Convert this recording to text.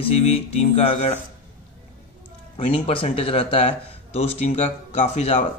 किसी भी टीम का अगर विनिंग परसेंटेज रहता है तो उस टीम का काफ़ी